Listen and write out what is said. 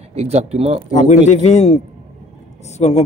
Egzakteman. Apre m te vin sispann.